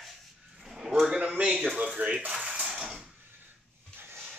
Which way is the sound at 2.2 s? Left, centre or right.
Right.